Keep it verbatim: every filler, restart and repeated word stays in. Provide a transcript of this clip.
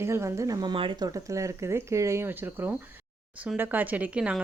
வந்து நம்ம மாடி தோட்டத்தில் இருக்குது, கீழேயும் வச்சுருக்குறோம். சுண்டக்காய் செடிக்கு நாங்கள்.